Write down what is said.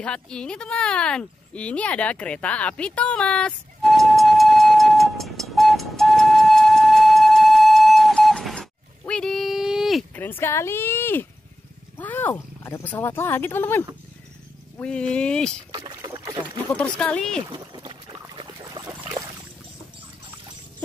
Lihat ini teman, ini ada kereta api Thomas. Widih, keren sekali. Wow, ada pesawat lagi teman-teman. Wih, pesawatnya kotor sekali.